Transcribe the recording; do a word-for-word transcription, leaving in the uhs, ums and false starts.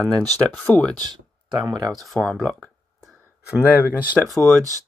And then step forwards, downward outer forearm block. From there, we're gonna step forwards,